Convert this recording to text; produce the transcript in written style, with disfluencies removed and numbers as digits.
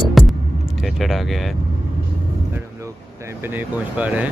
Theatre आ गया है। और हम लोग टाइम पे नहीं पहुंच पा रहे हैं।